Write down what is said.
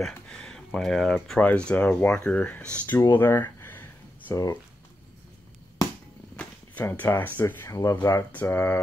My prized Walker stool there. So fantastic. I love that.